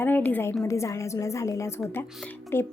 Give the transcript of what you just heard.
डिझाईनमध्ये जाळ्याजुळ्या झालेल्याच होत्या. ते.